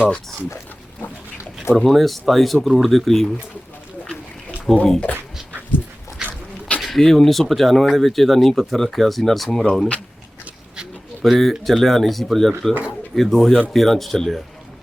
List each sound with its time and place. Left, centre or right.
1.7 s speech: centre
4.7 s speech: centre
6.2 s dog: left
6.8 s speech: centre
11.2 s speech: centre